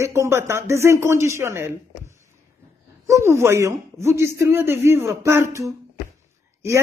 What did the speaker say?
Des combattants, des inconditionnels. Nous vous voyons, vous distribuez des vivres partout. Il y a